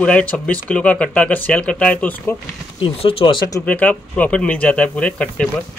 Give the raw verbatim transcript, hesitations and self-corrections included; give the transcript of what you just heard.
पूरा ये छब्बीस किलो का कट्टा अगर सेल करता है तो उसको तीन सौ चौंसठ रुपये का प्रॉफिट मिल जाता है पूरे कट्टे पर।